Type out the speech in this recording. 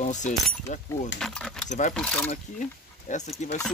Ou seja, de acordo. Você vai puxando aqui, essa aqui vai